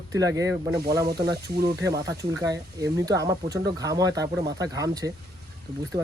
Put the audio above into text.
লাগে, মানে বলার মতো না, চুল ওঠে, মাথা চুলকায়। এমনি তো আমার প্রচণ্ড ঘাম হয়, তারপরে মাথা ঘামছে, তো বুঝতে।